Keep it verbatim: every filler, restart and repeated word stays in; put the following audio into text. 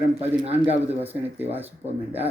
பதினான்காவது வசனத்தை வாசிப்போம் என்றால்.